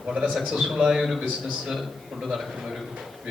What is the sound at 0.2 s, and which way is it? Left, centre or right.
A man's voice, centre.